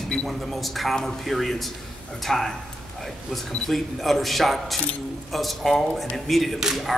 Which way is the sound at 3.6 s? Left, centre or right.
Centre.